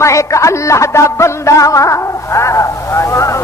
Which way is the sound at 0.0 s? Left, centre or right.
Left.